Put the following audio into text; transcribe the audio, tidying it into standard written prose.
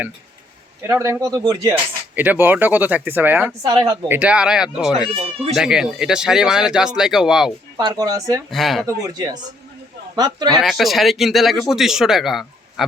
এটা দেখেন কত গর্জিয়াস। এটা বড়টা কত থাকতেছে ভাইয়া? 2.5 হাত বহর। এটা 2.5 হাত বহরের। একদম শাড়ির বহর, খুবই সুন্দর। দেখেন, এটা শাড়ি বানালে just like a wow. পার করা আছে। হ্যাঁ। কত গর্জিয়াস, মাত্র মানে একটা শাড়ি কিনতে লাগবে 2500 টাকা।